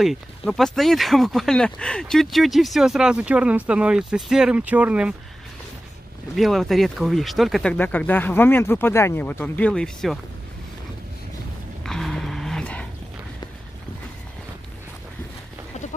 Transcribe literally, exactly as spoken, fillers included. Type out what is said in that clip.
Но постоит буквально чуть-чуть, и все сразу черным становится. Серым, черным. Белого-то редко увидишь. Только тогда, когда в момент выпадания вот он белый, и все.